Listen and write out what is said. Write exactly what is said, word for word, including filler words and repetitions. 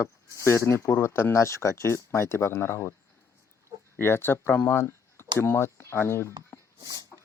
पेरणीपूर्व तणनाशकाची माहिती बघणार आहोत. याचं प्रमाण, किंमत आणि.